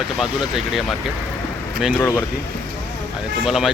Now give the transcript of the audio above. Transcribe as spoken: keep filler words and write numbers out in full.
बाजूलाच आहे इकडे मार्केट, मेन रोडवरती. आणि तुम्हाला माहिती.